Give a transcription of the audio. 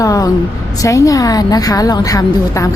ลองใช้งานนะคะ ลองทำดูตาม